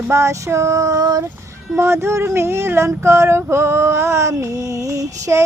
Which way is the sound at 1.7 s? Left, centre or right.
Right.